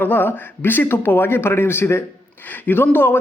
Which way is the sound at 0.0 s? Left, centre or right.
Left.